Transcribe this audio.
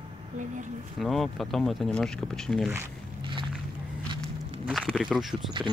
Наверное. Но потом это немножечко починили. Диски прикручиваются тремя.